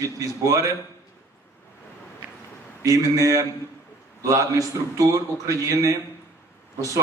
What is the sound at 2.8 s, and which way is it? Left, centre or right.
A man's voice, right.